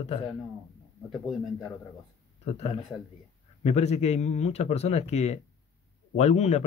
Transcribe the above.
O sea, no te puedo inventar otra cosa. Total. No me saldría. Me parece que hay muchas personas que, o alguna.